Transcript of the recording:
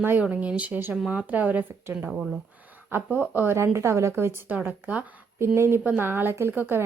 ഉണങ്ങിയതിന് ശേഷം മാത്രമേ ആ ഒരു എഫക്റ്റ് ഉണ്ടാവുള്ളൂ. അപ്പോൾ 2 ടവലൊക്കെ വെച്ച് തുടക്കുക. പിന്നെ ഇനിയിപ്പോൾ നാളേക്കൊക്കെ.